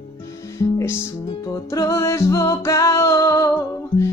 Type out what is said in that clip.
Es un potro desbocado.